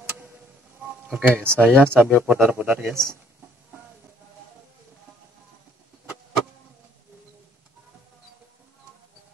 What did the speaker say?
Oke, saya sambil putar-putar guys.